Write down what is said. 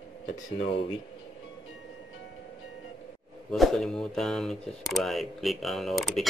At snowy. Huwag kalimutan mag-subscribe, click ang notification.